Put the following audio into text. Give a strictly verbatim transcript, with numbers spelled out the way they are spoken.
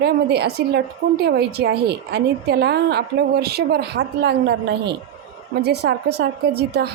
मध्ये अशी लटकून ठेवायची आहे आणि त्याला आपलं वर्षभर हात लागणार नाही. म्हणजे सारखं सारखं जिथं.